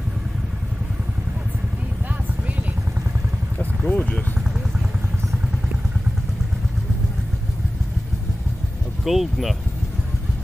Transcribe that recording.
That's amazing. That's really That's gorgeous. A Goldner.